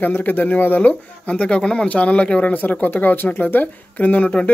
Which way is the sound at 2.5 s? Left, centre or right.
Left.